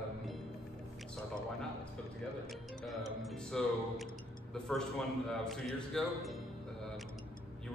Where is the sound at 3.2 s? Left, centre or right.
Centre.